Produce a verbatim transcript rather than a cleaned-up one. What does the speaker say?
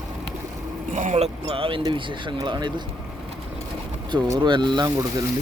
നമ്മളെ പ്രാവിന്റെ വിശേഷങ്ങളാണിത്. ചോറും എല്ലാം കൊടുക്കലുണ്ട്.